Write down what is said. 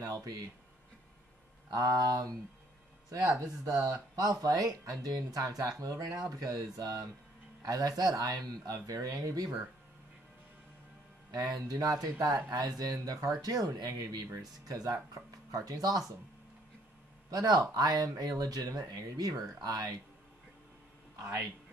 LP. So yeah, this is the final fight. I'm doing the time attack mode right now because, as I said, I'm a very angry beaver. And do not take that as in the cartoon Angry Beavers, because that cartoon's awesome. But no, I am a legitimate angry beaver. I